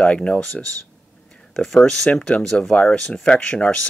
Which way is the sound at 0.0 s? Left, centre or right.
Left.